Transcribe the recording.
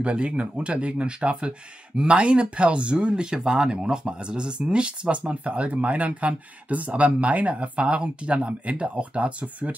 Überlegenen, unterlegenen Staffel. Meine persönliche Wahrnehmung, nochmal, also das ist nichts, was man verallgemeinern kann, das ist aber meine Erfahrung, die dann am Ende auch dazu führt,